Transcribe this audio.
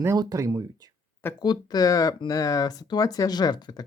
Не отримують. Так от, ситуація жертви.